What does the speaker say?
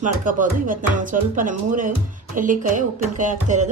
ಮಾಡ್ಕೋಬೋದು. ಇವತ್ತು ನಾನು ಸ್ವಲ್ಪ ಮೂರು ಎಳ್ಳಿಕಾಯಿ ಉಪ್ಪಿನಕಾಯಿ ಹಾಕ್ತಾಯಿರೋದು.